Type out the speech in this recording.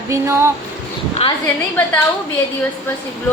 ભાભીનો આજે નહીં બતાવું, 2 દિવસ પછી.